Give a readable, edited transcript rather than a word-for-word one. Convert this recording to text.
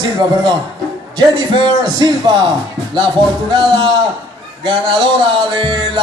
Silva, perdón. Jennifer Silva, la afortunada ganadora de la